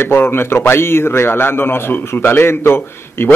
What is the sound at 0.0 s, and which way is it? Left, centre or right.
A man's voice, left.